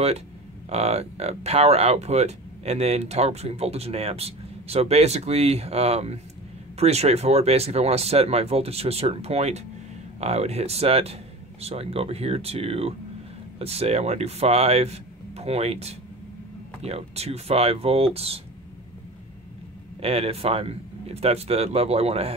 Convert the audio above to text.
Power output, and then toggle between voltage and amps. So basically, pretty straightforward. Basically, if I want to set my voltage to a certain point, I would hit set. So I can go over here to, let's say I want to do 5.25 volts. And if that's the level I want to